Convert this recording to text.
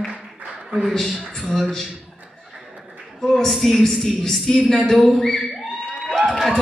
I wish. Fudge. Oh, Steve, Steve, Steve Nadeau.